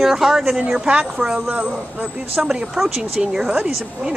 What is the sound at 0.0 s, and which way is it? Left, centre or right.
Speech, centre.